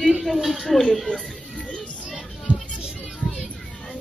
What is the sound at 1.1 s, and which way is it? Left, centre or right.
Speech, left.